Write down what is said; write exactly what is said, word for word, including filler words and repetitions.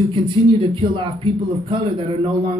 Continue to kill off people of color that are no longer.